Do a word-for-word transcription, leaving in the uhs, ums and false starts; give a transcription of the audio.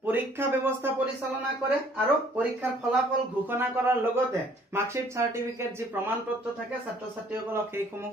পৰীক্ষা ব্যৱস্থা পৰিচালনা কৰে আৰু পৰীক্ষাৰ ফলাফল ঘোষণা কৰাৰ লগতে মাৰ্কশ্বিট, চাৰ্টিফিকেট, যি প্ৰমাণ পত্ৰ থাকে ছাত্ৰ ছাত্ৰীসকলক সেইসমূহ।